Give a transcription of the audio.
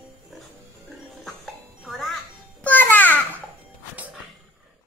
Pora. Pora.